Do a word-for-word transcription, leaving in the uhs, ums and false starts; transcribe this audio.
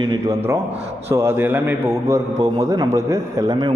Unit வந்துடும். So அது எல்லாமே இப்போ வுட் ஒர்க் போகும்போது நம்மளுக்கு எல்லாமே.